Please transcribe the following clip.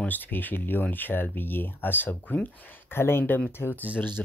Constipation ሊሆን ይችላል ብዬ አሰብኩኝ። ከላይ እንደምታዩት ዝርዝር።